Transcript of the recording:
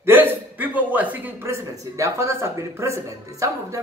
There's people who are seeking presidency. Their fathers have been president. Some of them.